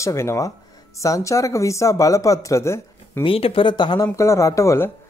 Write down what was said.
වෙනවා. සංචාරක වීසා බලපත්‍රද මීට පෙර තහනම් කළ රටවල.